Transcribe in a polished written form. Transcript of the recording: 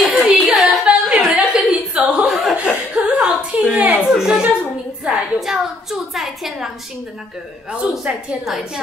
自己一个人分，没有人要跟你走，很好听哎。这首歌叫什么名字啊？有叫住在天狼星的那个人，然后住在天狼星。对，天。